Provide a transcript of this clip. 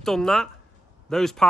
Done that. Those